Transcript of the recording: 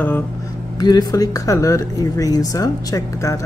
A beautifully colored eraser. Check that